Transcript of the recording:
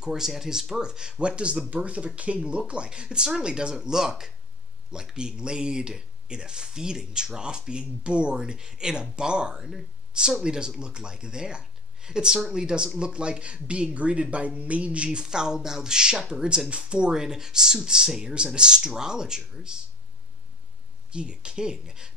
Course, at his birth. What does the birth of a king look like? It certainly doesn't look like being laid in a feeding trough, being born in a barn. It certainly doesn't look like that. It certainly doesn't look like being greeted by mangy, foul-mouthed shepherds and foreign soothsayers and astrologers. Being a king